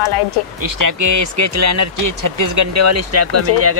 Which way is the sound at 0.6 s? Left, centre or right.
Right.